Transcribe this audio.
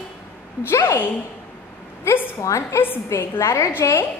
J. This one is big letter J.